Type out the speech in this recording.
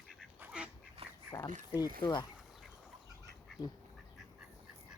สามสี่ตัว